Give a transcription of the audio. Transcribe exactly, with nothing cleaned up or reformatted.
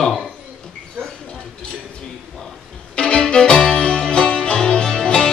Song. Two, three, one.